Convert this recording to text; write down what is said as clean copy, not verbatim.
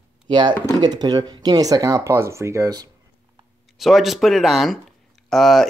Yeah, you get the picture. Give me a second, I'll pause it for you guys. So I just put it on.